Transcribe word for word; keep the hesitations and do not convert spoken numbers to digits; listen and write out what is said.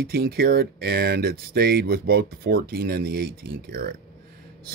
eighteen karat, and it stayed with both the fourteen and the eighteen karat.